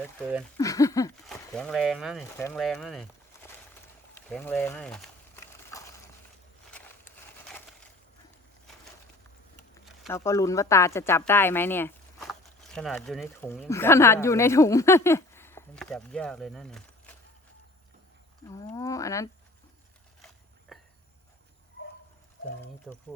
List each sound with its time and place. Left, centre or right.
0.0 s speech: centre
0.5 s speech: centre
9.7 s speech: centre
18.4 s speech: centre
20.7 s insect: centre
21.8 s a sound: left
22.9 s speech: centre